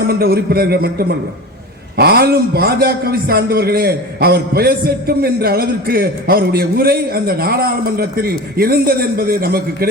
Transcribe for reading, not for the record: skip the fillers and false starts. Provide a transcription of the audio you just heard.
உறுப்பினர்கள் மட்டுமல்ல, ஆளும் பாஜகவை சார்ந்தவர்களே அவர் பேசட்டும் என்ற அளவிற்கு அவருடைய உரை அந்த நாடாளுமன்றத்தில் இருந்தது என்பது நமக்கு.